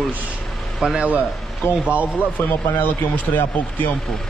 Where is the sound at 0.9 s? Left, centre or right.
Right.